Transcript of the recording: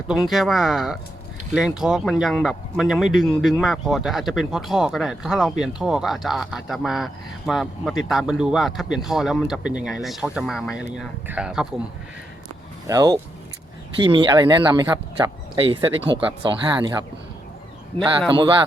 ตรงแค่ว่า แรง torque มันยังแบบมันยังไม่ดึงดึงมากพอแต่อาจจะเป็นเพราะท่อก็ได้ ถ้าเราเปลี่ยนท่อก็อาจจะมาติดตามกันดูว่าถ้าเปลี่ยนท่อแล้วมันจะเป็นยังไงแรง torque จะมาไหมอะไรเงี้ยนะครับ ครับผม แล้ว พี่มีอะไรแนะนำไหมครับกับไอ้ ZX6 กับ 25 นี่ครับ แนะนำ ถ้าสมมติว่า